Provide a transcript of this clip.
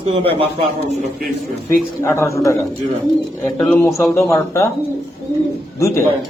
ভাই মাত্র 1800 টাকা ফিক্সড। ফিক্সড 1800 টাকা। জি ভাই। একটা হলো মুসালদম আর একটা দুইটা।